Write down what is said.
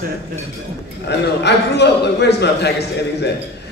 I know. I grew up, like, where's my Pakistanis at?